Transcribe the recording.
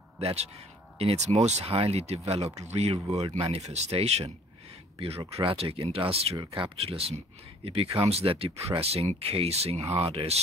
That in its most highly developed real-world manifestation, bureaucratic industrial capitalism, it becomes that depressing, casing, hard